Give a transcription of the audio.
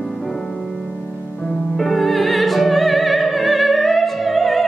(no speech)